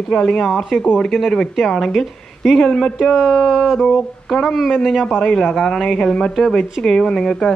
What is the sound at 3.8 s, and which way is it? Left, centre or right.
Speech, centre.